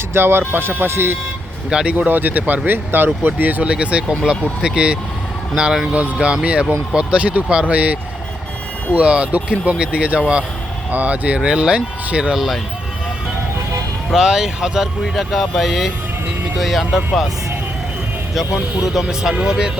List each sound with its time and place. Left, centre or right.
0.1 s speech: right
1.7 s speech: right
3.6 s speech: right
9.0 s speech: right
11.3 s speech: centre
14.1 s speech: centre
18.9 s speech: centre